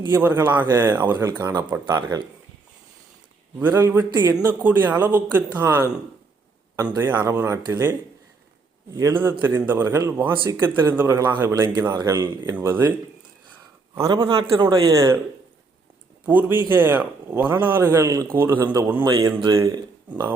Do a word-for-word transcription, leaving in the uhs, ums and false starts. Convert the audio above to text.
பின்தங்கியவர்களாக அவர்கள் காணப்பட்டார்கள். விரல் விட்டு எண்ணக்கூடிய அளவுக்குத்தான் அன்றைய அரபு நாட்டிலே எழுத தெரிந்தவர்கள், வாசிக்க தெரிந்தவர்களாக விளங்கினார்கள் என்பது அரபு நாட்டினுடைய பூர்வீக வரலாறுகள் கூறுகின்ற உண்மை என்று நாம்.